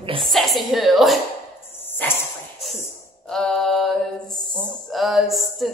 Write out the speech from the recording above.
Sassy Hill. Sassafras.